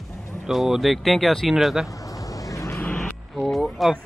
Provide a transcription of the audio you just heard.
तो देखते हैं क्या सीन रहता है। तो अब।